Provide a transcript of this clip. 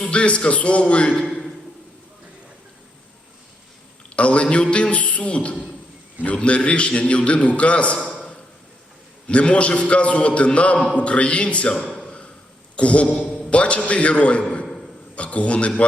Суди скасовують. Але ні один суд, ні одне рішення, ні один указ не може вказувати нам, українцям, кого бачити героями, а кого не бачити.